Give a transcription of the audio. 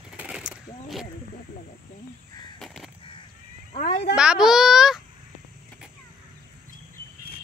क्या यार, चोट लगा क्या? आ इधर। बाबू।